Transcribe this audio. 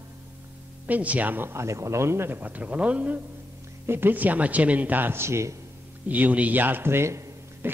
Pensiamo alle colonne, alle quattro colonne, e pensiamo a cementarci gli uni gli altri.